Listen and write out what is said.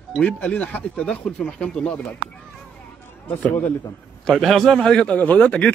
ويبقى لنا حق التدخل في محكمة النقض بعد كده. بس هو ده اللي تم. طيب إحنا عايزين نعمل حضرتك اتأجلت.